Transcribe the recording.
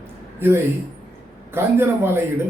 இதை காஞ்சனமாலையிடம்